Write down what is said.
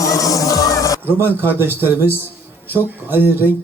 Roman kardeşlerimiz çok hani renk.